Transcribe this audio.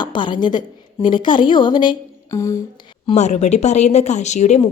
പറഞ്ഞത്. നിനക്കറിയോ അവനെ? മറുപടി പറയുന്ന കാശിയുടെ.